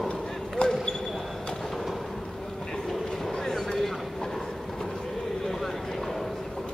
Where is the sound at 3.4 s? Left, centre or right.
Centre.